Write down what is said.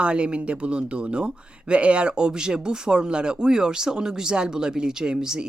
Aleminde bulunduğunu ve eğer obje bu formlara uyuyorsa onu güzel bulabileceğimizi.